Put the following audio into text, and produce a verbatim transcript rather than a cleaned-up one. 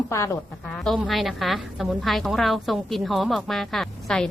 ปลาหลดนะคะ ต้มให้นะคะ สมุนไพรของเราส่งกลิ่นหอมออกมาค่ะ ใส่